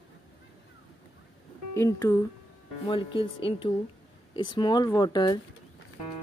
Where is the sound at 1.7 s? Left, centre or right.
Centre.